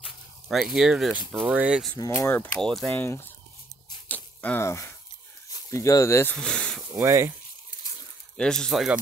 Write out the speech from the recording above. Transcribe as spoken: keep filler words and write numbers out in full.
Right here, there's bricks, more pole things. Uh, if you go this way, there's just like a